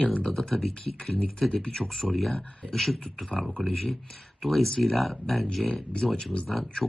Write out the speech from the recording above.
Yanında da tabii ki klinikte de birçok soruya ışık tuttu farmakoloji. Dolayısıyla bence bizim açımızdan çok